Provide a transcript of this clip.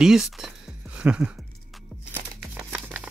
Least.